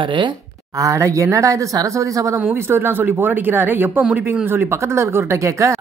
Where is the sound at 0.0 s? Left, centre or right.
Right.